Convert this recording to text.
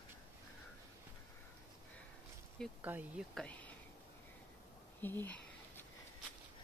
愉快愉快。いい。